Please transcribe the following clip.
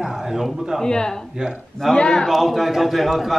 Ja, en onbetaalbaar. Ja. Ja. Nou, we hebben altijd al tegen elkaar.